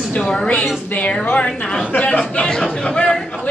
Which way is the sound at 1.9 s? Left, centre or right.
Left.